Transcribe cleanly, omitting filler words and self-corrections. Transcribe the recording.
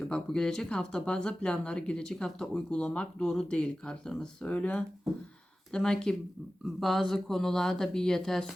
Bak bu gelecek hafta bazı planları gelecek hafta uygulamak doğru değil, kartlarımız söylüyor. Demek ki bazı konularda bir yetersiz.